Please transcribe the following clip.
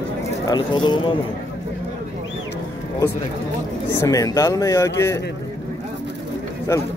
Hali savdo bo'lmadimi? Sementalmi yoki sal?